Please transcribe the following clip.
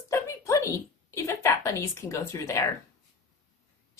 That'd be plenty. Even fat bunnies can go through there.